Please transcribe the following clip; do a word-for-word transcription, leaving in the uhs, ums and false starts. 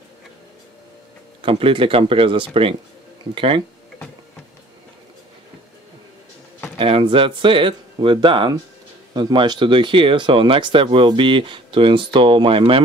Completely compress the spring. Okay, and that's it, we're done. Not much to do here. So next step will be to install my memory.